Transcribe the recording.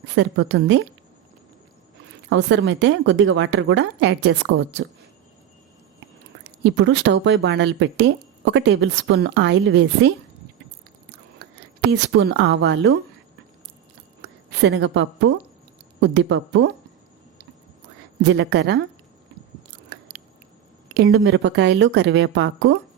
సరిపోతుంది. అవసరమైతే కొద్దిగా వాటర్ కూడా యాడ్ చేసుకోవచ్చు. ఇప్పుడు స్టవ్ పై బాణలు పెట్టి 1 table spoon oil వేసి, tea spoon ఆవాలు, శనగపప్పు, ఉద్దిపప్పు, జీలకర్ర, ఎండుమిరపకాయలు, కరివేపాకు.